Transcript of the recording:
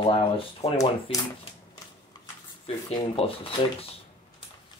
Allow us 21 feet, 15 plus the 6.